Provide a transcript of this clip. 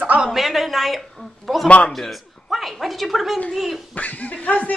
Amanda and I both of our keys. Mom did it. Why? Why did you put them in the? Because they